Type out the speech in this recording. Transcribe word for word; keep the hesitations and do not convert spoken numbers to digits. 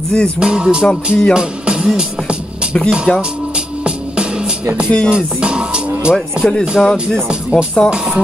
Disent, oui, les gens brillants disent, brigands. Ce que les gens disent. Ouais, ce que les gens disent, on s'en fout.